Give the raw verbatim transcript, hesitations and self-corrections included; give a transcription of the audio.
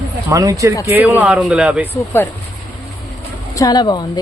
మనం ఇచ్చేది కేవలం ఆరు వందల యాభై. సూపర్, చాలా బాగుంది.